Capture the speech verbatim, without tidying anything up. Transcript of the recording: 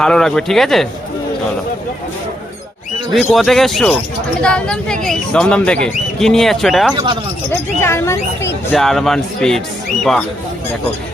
ভালো রাখবে, ঠিক আছে? চলো। তুই কোথা থেকে এসছো? আমি দমদম থেকে এসেছি। দমদম থেকে। কি নিয়ে যাচ্ছ এটা? এটা হচ্ছে German speed. German Spitz, বাহ, দেখো।